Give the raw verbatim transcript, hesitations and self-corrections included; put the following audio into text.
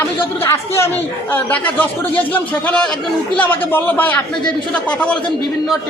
আমি যতটুকু আজকে আমি আহ, ঢাকা জজ কোর্টে গিয়েছিলাম, সেখানে একজন উকিল আমাকে বললো, ভাই, আপনি যে বিষয়টা কথা বলেছেন বিভিন্ন।